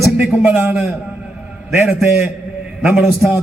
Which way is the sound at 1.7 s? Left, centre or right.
Right.